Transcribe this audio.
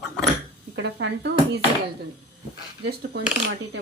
ఇక్కడ ఫ్రంట్ ఈజీగా వెళ్తుంది. జస్ట్ కొంచెం అటు ఇటు.